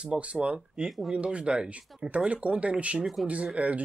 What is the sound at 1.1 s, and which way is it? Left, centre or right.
Speech, right.